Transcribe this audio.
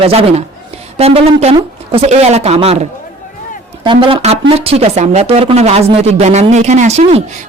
যাবে না। তো আমি বললাম কেন? বলছে এই এলাকা আমার। তো আমি বললাম আপনার ঠিক আছে, আমরা তো আর কোনো রাজনৈতিক ব্যানার নিয়ে এখানে আসিনি।